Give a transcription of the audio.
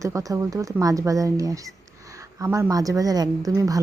কথা বলতে বলতে মাছ বাজারে নিয়ে আসছে। আমার মাছ বাজার একদমই ভালো।